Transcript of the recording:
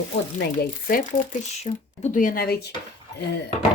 Одне яйце поки що. Буду я навіть.